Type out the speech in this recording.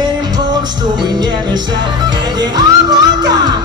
Чтобы не мешать эти облака.